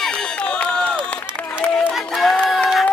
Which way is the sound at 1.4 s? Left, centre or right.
Left.